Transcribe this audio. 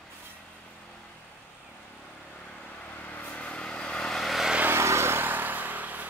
(no speech)